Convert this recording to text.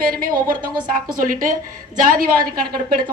பேருமே ஒவ்வொருத்தவங்க சாக்கு சொல்லிட்டு ஜாதிவாரி கணக்கெடுப்பு எடுக்க.